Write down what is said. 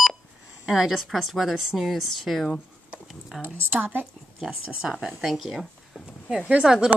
And I just pressed weather snooze to stop it. Yes, to stop it. Thank you. Here's our little